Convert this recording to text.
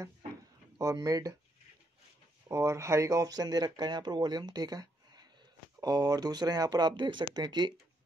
और मिड और हाई का ऑप्शन दे रखा है यहाँ पर वॉल्यूम, ठीक है। और दूसरा यहाँ पर आप देख सकते हैं कि।